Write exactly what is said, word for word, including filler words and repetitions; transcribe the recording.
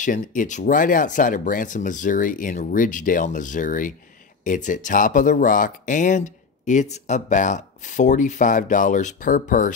It's right outside of Branson, Missouri, in Ridgedale, Missouri. It's at Top of the Rock, and it's about forty-five dollars per person.